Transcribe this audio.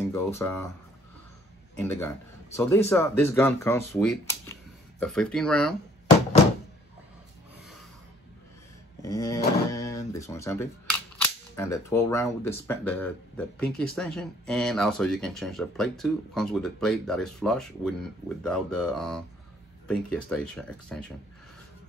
Goes in the gun. So this gun comes with a 15 round, and this one's empty, and the 12 round with the pinky extension, and also you can change the plate too. Comes with the plate that is flush without the pinky extension.